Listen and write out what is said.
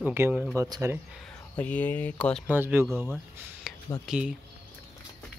उगे हुए हैं बहुत सारे, और ये कॉस्मोस भी उगा हुआ है। बाकी।